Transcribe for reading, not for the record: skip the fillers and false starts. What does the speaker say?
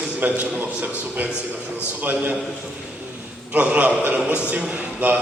Зменшено обсяг субвенцій на фінансування програм переможців на